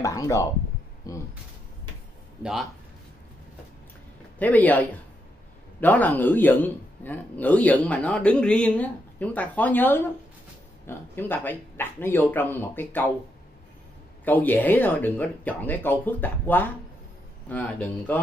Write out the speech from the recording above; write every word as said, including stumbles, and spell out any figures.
Bản đồ. Ừ. Đó. Thế bây giờ đó là ngữ vựng. Ngữ vựng mà nó đứng riêng á, chúng ta khó nhớ lắm. Đó. Chúng ta phải đặt nó vô trong một cái câu, câu dễ thôi, đừng có chọn cái câu phức tạp quá, à, đừng có.